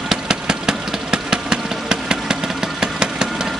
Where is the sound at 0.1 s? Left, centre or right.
Centre.